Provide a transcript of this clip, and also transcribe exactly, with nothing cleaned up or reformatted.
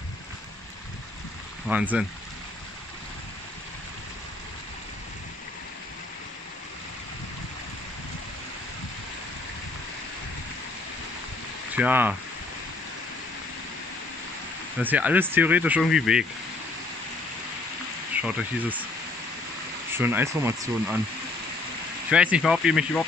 Wahnsinn. Tja. Das ist hier alles theoretisch irgendwie Weg. Schaut euch dieses schöne Eisformation an. Ich weiß nicht mal, ob ihr mich überhaupt